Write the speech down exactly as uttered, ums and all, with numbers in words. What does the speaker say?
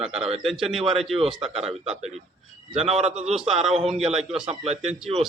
कराव्या, त्यांच्या निवाऱ्याची व्यवस्था करावी तातडीने. जनावराचा जो चारा वाहून गेला किंवा संपला, त्यांची व्यवस्था.